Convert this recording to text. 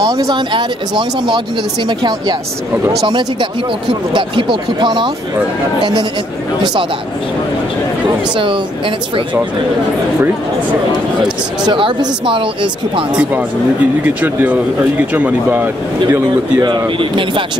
Long as I'm logged into the same account, yes. Okay. So I'm going to take that people coupon off, Right. And then you saw that. Cool. So, and it's free. That's awesome. Free? Nice. So our business model is coupons. Coupons, and you get your deal, or you get your money by dealing with the manufacturer.